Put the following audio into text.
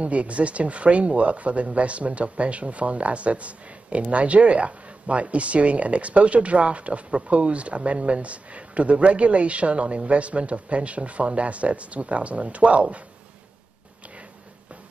The existing framework for the investment of pension fund assets in Nigeria by issuing an exposure draft of proposed amendments to the Regulation on Investment of Pension Fund Assets 2012.